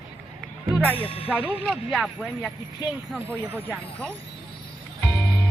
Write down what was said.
Która jest zarówno diabłem, jak i piękną wojewodzianką?